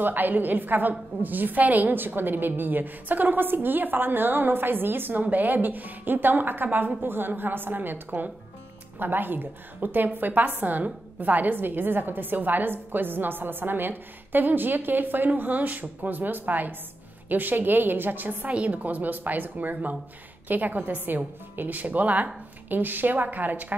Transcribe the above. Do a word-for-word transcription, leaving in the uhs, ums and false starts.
Aí ele, ele ficava diferente quando ele bebia. Só que eu não conseguia falar, não, não faz isso, não bebe. Então acabava empurrando o relacionamento com, com a barriga. O tempo foi passando várias vezes, aconteceu várias coisas no nosso relacionamento. Teve um dia que ele foi no rancho com os meus pais. Eu cheguei, ele já tinha saído com os meus pais e com o meu irmão. O que que aconteceu? Ele chegou lá, encheu a cara de